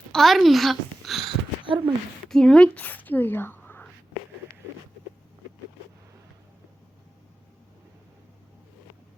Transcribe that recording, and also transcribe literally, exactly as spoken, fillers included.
Arma. Arma girmek istiyor ya.